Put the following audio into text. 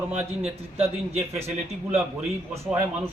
শর্মাজির নেতৃত্বাধীন যে ফেসিলিটিগুলো গরিব অসহায় মানুষ।